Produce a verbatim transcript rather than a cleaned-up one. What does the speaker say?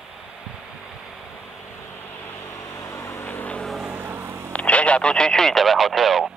Asia two three three, Japan Hotel.